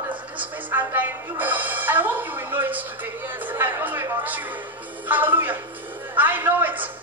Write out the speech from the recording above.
Is in this place and I knew it. I hope you will know it today. I don't know about you. Hallelujah. I know it.